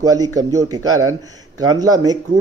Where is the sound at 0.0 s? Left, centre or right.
Centre.